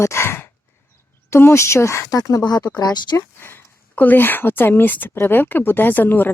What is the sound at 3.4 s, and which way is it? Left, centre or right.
Speech, left.